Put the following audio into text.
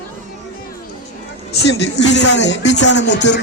Şimdi Bir tane muhtarım.